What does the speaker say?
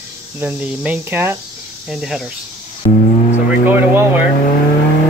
Then the main cat and the headers. So we're going to Walmart.